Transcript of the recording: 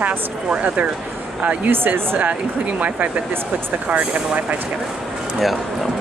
Past for other uses, including Wi-Fi, but this puts the card and the Wi-Fi together. Yeah. No.